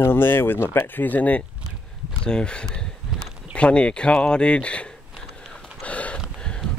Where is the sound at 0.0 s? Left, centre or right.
Left.